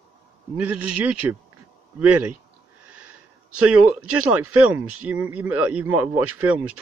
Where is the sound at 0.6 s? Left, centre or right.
Right.